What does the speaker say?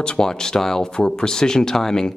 Watch style for precision timing.